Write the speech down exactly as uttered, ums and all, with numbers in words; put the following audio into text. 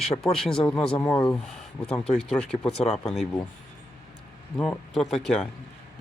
Ще поршень заодно замовив, бо там той трошки поцарапаний був. Ну, то таке.